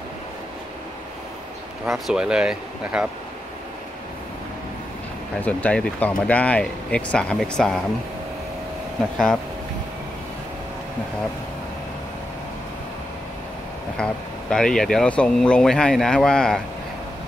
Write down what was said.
สภาพสวยเลยนะครับ ใครสนใจติดต่อมาได้ X3 X3 นะครับ นะครับ นะครับรายละเอียดเดี๋ยวเราส่งลงไว้ให้นะว่า